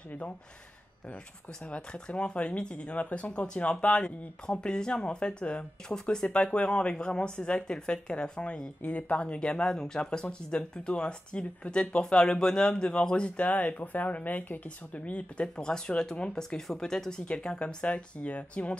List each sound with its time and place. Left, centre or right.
1.7 s speech: centre
4.0 s speech: centre
15.4 s speech: centre